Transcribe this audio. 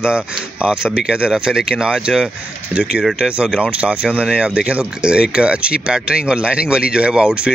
आप सब भी कहते हैं रफ है, लेकिन आज जो क्यूरेटर्स और ग्राउंड स्टाफ है उन्होंने आप देखें तो एक अच्छी पैटर्निंग और लाइनिंग वाली जो है वो आउटफील्ड।